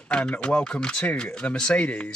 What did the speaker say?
And welcome to the Mercedes.